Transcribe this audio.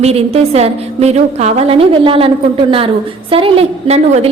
మీరింతే sir, మీరు కావాలనే వెళ్ళాలనుకుంటున్నారు. సరేలే నన్ను.